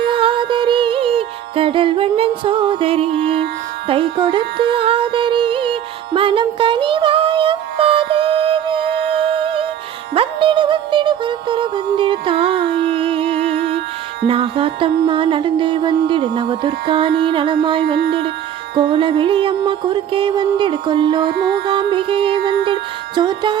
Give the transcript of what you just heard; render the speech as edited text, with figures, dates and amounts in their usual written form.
ஆதரி கடல் வண்ணன் சோதரி, கை கொடுத்து ஆதரி மனம் கனிவாயம்மா தேவி. வந்திடு வந்திடு பரத்தர வந்திடு தாயே. நாகாத்தம்மா நடந்தே வந்திடு, நவதுர்காணி நலமாய் வந்திடு, கோலவிழி அம்மா குறுக்கே வந்திடு, கொல்லூர் மூகாம்பிகையே வந்திடு, சோற்றா.